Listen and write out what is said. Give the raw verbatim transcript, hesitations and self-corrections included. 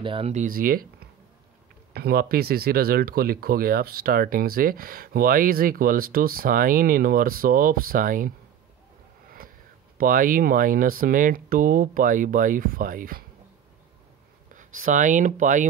ध्यान दीजिए, वापिस इसी रिजल्ट को लिखोगे आप स्टार्टिंग से। Y is equals to sine inverse of sine pi minus में two pi by five, sine pi।